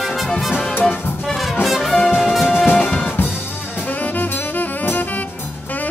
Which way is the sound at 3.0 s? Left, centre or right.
Left.